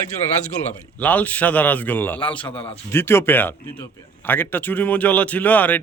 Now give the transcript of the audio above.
একজোড়া রাজগোল্লা ভাই। লাল সাদা রাসগোল্লা। লাল সাদা রাজগোল্লা। দ্বিতীয় পেয়ার। দ্বিতীয় পেয়ার। আগেরটা চুরি মোজাওয়ালা ছিল আর।